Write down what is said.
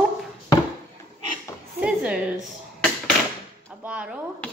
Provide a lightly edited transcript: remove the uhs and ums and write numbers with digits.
Scissors, a bottle.